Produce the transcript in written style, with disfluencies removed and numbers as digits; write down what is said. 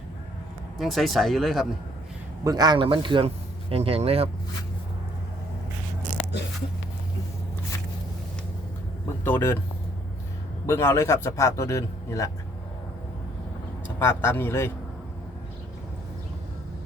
ยังใสๆอยู่เลยครับนี่ เบื้องอ่างนะมันเครื่องแห้งๆเลยครับ เบื้องโตเดิน เบื้องเอาเลยครับ สภาพตัวเดินนี่แหละ สภาพตามนี้เลย